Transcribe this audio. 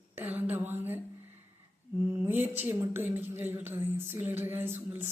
டேலண்டாக வாங்க. முயற்சியை மட்டும் என்றைக்கும் கைவிட்டுறாதீங்க. See you later guys. உங்கள்.